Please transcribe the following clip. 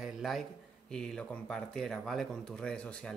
El like y lo compartieras, ¿vale? Con tus redes sociales.